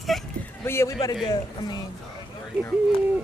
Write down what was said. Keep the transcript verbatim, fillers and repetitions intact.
But yeah, we better go. I mean. You already know.